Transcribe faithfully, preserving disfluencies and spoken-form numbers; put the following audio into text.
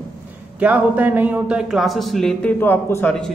क्या होता है नहीं होता है, क्लासेस लेते तो आपको सारी चीज़।